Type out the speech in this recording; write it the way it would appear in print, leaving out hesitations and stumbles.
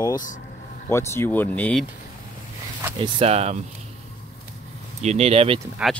What you will need is you need everything.